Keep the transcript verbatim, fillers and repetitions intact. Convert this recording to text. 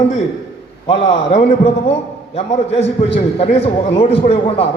మంది వాళ్ళ revenue బృందము MRO JCB వచ్చింది. కనీసం ఒక నోటీస్ కూడా ఇవ్వకుండా.